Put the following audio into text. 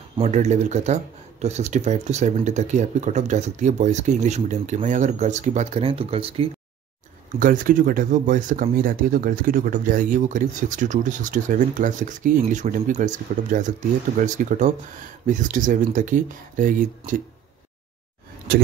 Moderate level का था, तो 65 to 70 तक की आपकी कट ऑफ जा सकती है बॉयज़ की इंग्लिश मीडियम की। वहीं अगर गर्ल्स की बात करें तो गर्ल्स की जो कट ऑफ है वो बॉयज़ से कम ही रहती है, तो गर्ल्स की जो कट ऑफ जाएगी वो करीब 62 to 67 class 6 की इंग्लिश मीडियम की गर्ल्स की कट ऑफ जा सकती है। तो गर्ल्स की कट ऑफ भी 67 तक ही रहेगी। चलिए।